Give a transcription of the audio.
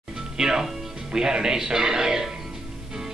You know, we had an ace every night.